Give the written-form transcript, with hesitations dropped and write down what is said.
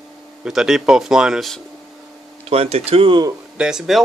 With a dip of minus 22 decibel.